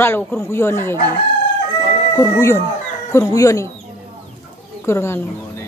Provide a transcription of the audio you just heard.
Ora lho, kurang guyon iki. Kurang guyon. Kurang guyon iki. Kurang anu.